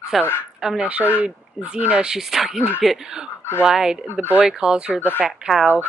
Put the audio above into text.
So I'm going to show you Xena. She's starting to get wide. The boy calls her the fat cow.